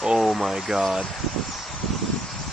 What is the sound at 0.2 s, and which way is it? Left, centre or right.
Speech, centre.